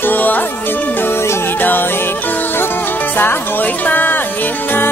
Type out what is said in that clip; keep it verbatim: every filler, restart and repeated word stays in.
Của những người đời trước, xã hội ta hiện nay.